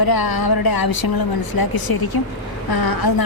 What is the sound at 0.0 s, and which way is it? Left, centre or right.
A woman's voice, left.